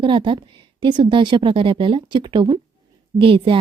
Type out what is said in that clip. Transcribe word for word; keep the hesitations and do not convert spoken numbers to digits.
राहतात ते सुद्धा अशा प्रकारे आपल्याला चिकटवून घ्यायचे.